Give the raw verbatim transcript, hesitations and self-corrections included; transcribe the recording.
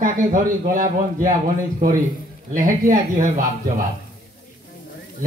କାକେ ଧରି ଗଲା ବନ ଜିଆ ବନିଜ କରି ଲେହେଟିଆ ଜିହେ ବାପ ଜବାବ।